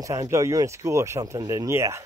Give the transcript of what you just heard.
Sometimes, oh, you're in school or something, then yeah.